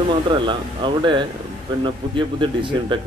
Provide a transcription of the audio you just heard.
മാത്രമല്ല, അവിടെ പിന്നെ പുതിയ പുതിയ ഡിസൈൻ.